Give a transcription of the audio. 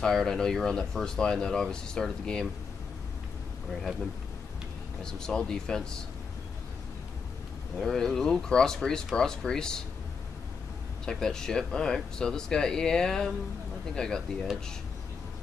Tired. I know you were on that first line that obviously started the game. All right, Hedman. Got some solid defense. All right, ooh, cross crease, cross crease. Check that ship. All right, so this guy, yeah, I think I got the edge.